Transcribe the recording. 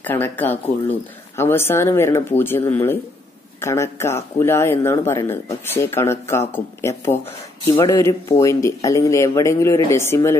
കണക്കാക്കുള്ളൂ. അവസാനം വരുന്ന പൂജ്യം നമ്മൾ കണക്കാക്കൂല എന്നാണ് പറയുന്നത്. പക്ഷേ കണക്കാക്കും. എപ്പോ? ഇവിടെ ഒരു പോയിന്റ് അല്ലെങ്കിൽ എവിടെയെങ്കിലും ഒരു ഡെസിമൽ.